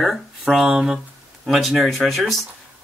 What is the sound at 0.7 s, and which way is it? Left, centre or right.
Speech, centre.